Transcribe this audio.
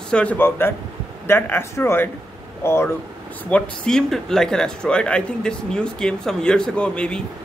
Search about that. That asteroid, or what seemed like an asteroid, I think this news came some years ago, or maybe